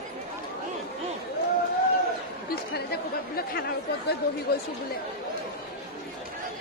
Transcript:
পিছফালে যে ক'ৰবাত বোলে খানাৰ ওপৰত গৈ বহি গৈছো বোলে।